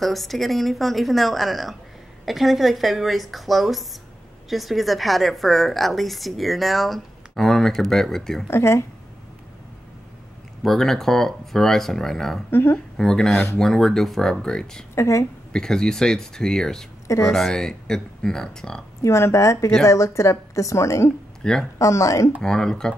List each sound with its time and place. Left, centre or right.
0.0 s a woman's voice: centre
8.5 s speech: left
10.6 s speech: centre
12.4 s speech: left
12.9 s speech: centre
14.4 s speech: centre
15.0 s a woman's voice: left
15.5 s speech: centre
18.9 s a woman's voice: left
21.4 s speech: centre
21.7 s a woman's voice: left
22.4 s speech: centre